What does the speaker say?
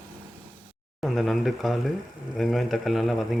அந்த நண்டு கால், வெங்காயம், தக்காளி நல்லா வதங்கி.